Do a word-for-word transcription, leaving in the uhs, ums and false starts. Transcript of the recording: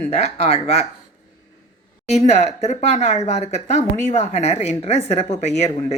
இந்த ஆழ்வார். இந்த திருப்பாணாழ்வாருக்குத்தான் முனிவாகனர் என்ற சிறப்பு பெயர் உண்டு.